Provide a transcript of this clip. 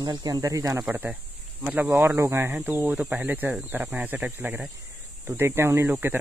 जंगल के अंदर ही जाना पड़ता है, मतलब और लोग आए हैं तो वो तो पहले तरफ है, ऐसे टाइप से लग रहा है। तो देखते हैं उन्हीं लोग के तरफ।